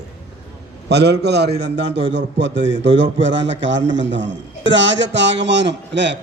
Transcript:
പലർക്കും അത് അറിയില്ല എന്താണ് തൊഴിലുറപ്പ് പദ്ധതി, തൊഴിലുറപ്പ് വരാനുള്ള കാരണം എന്താണ്. രാജ്യത്താകമാനം അല്ലേ?